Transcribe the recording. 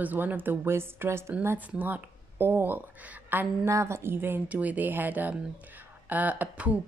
Was one of the worst dressed, and that's not all. Another event where they had a pool.